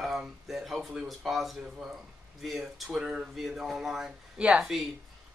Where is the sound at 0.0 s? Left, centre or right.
Centre.